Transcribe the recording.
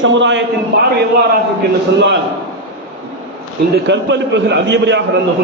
சமுதாயத்தின் பார்வை எவ்வாறாக இருக்கு என்று சொன்னால், இந்த கற்பழிப்புகள் அதிகப்படியாக நடந்து.